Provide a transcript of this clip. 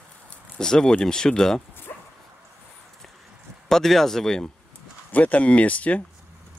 Заводим сюда. Подвязываем в этом месте.